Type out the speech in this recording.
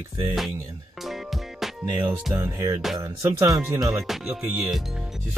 Thing and nails done, hair done. Sometimes, you know, like, okay, yeah, she's